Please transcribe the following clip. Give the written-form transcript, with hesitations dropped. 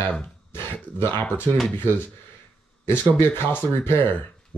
Have the opportunity, because it's going to be a costly repair.